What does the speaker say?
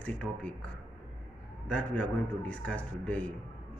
Topic that we are going to discuss today.